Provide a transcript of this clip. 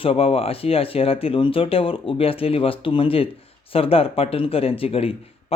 शोभावा अशी या शहरातील उंचवट्यावर उभी असलेली वास्तू म्हणजेच सरदार पाटणकर यांची गडी.